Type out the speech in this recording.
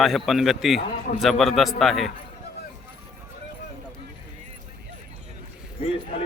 आहे, पण गती जबरदस्त आहे.